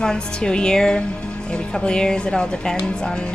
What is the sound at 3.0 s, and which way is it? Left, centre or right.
Speech, centre.